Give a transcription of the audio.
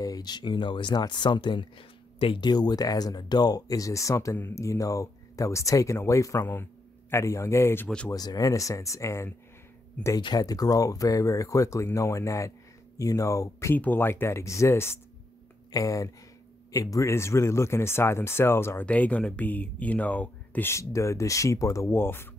Age, you know, it's not something they deal with as an adult. It's just something, you know, that was taken away from them at a young age, which was their innocence. And they had to grow up very, very quickly knowing that, you know, people like that exist. And it is really looking inside themselves. Are they going to be, you know, the sheep or the wolf?